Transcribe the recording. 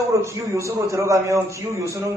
기후 요소로 들어가면 기후 요소는